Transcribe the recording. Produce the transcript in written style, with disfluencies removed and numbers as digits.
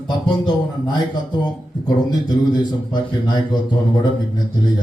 తపంతో ఉన్న నాయకత్వం ఇక్కడ ఉంది. తెలుగుదేశం పార్టీ నాయకత్వం అని కూడా మీకు నేను తెలియజేస్తాను.